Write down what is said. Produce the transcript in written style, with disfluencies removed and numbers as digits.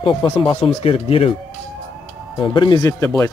Кнопкасын басуымыз керек дереу. Бір мезетте былай.